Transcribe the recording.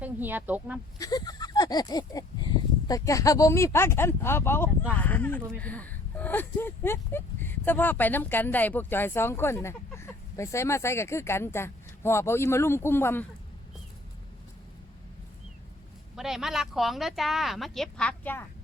ทั้งเฮียตกน้ำ ตะกาบ่มีพากันหาเบา แต่กาบ่มีบ่แม่พี่น้อง สภาพไปน้ำกันได้พวกจอยสองคนนะไปใส่มาใส่ก็คือกันจ้ะหอบเอาอีมาลุ่มกุ้มวำ บ่ได้มาลักของเด้อจ้า มาเก็บผักจ้า